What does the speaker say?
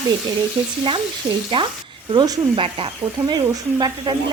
বেটে রেখেছিলাম সেইটা, রসুন বাটা। প্রথমে রসুন বাটাটা দিলাম।